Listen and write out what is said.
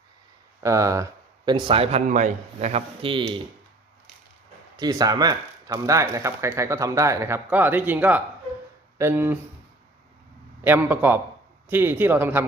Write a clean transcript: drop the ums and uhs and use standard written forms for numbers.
เป็นสายพันธุ์ใหม่นะครับที่สามารถทำได้นะครับ ใครๆก็ทำได้นะครับ ก็ที่จริงก็เป็น แอมป์ประกอบที่เราทำ